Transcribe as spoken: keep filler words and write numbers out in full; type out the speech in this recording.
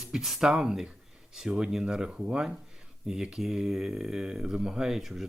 Підставних сьогодні нарахувань, які вимагають, щоб